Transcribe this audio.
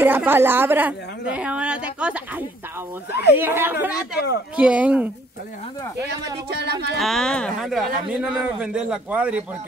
La palabra. Dejémonos de cosas. Ay, esta babosa. ¿Quién? Alejandra. ¿Qué hemos dicho las malas? Ah. Alejandra, a mí no me ofendés la cuadri porque.